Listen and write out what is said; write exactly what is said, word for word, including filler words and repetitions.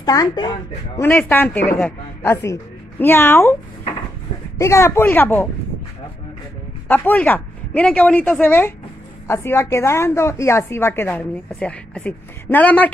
Estante. Un estante, ¿verdad? Así. Miau. Diga la pulga, po. La pulga. Miren qué bonito se ve. Así va quedando y así va a quedar, miren. O sea, así. Nada más.